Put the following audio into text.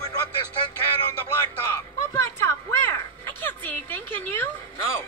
We dropped this tin can on the blacktop. What blacktop? Where? I can't see anything, can you? No.